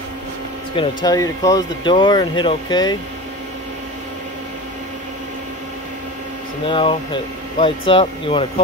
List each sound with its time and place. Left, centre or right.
0.7 s speech: centre
6.6 s speech: centre